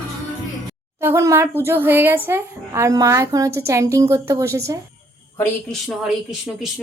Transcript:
তখন মার পুজো হয়ে গেছে, আর মা এখন হচ্ছে চ্যান্টিং করতে বসেছে। হরে কৃষ্ণ হরে কৃষ্ণ কৃষ্ণ।